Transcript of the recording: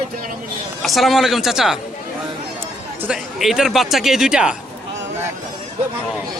আসসালামু আলাইকুম চাচা। চাচা, এইটার বাচ্চা কি এই দুইটা?